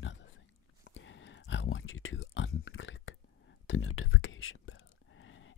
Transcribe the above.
Another thing, I want you to unclick the notification bell.